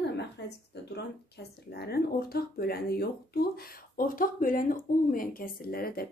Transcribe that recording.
Məxrəcdə duran kəsirlərin ortaq böləni yoxdur. Ortaq böləni olmayan kəsirlərə də